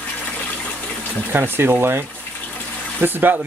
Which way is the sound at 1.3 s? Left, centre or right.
Right.